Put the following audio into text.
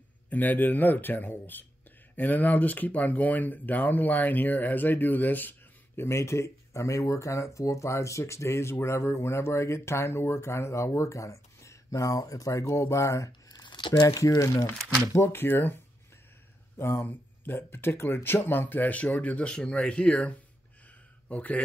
And I did another 10 holes. And then I'll just keep on going down the line here as I do this. It may take, I may work on it 4, 5, 6 days or whatever. Whenever I get time to work on it, I'll work on it. Now, if I go back here in the book here, that particular chipmunk that I showed you, this one right here, okay.